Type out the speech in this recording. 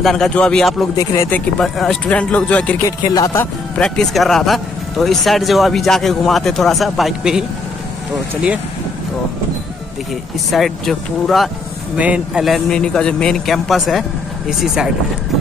मैदान का जो अभी आप लोग देख रहे थे कि स्टूडेंट लोग जो है क्रिकेट खेल रहा था, प्रैक्टिस कर रहा था। तो इस साइड जो अभी जाके घुमाते थोड़ा सा बाइक पे ही। तो चलिए, तो देखिए इस साइड जो पूरा मेन LNMU का जो मेन कैंपस है इसी साइड है।